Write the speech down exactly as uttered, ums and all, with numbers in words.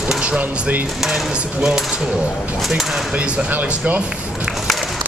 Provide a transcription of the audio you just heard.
Which runs the Men's World Tour. Big hand, please, for Alex Gough.